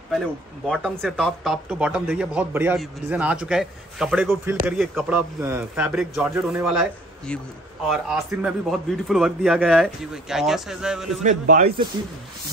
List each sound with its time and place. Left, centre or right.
0.7 s speech: centre
11.2 s speech: right